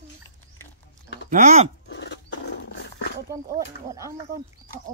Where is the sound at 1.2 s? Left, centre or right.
Centre.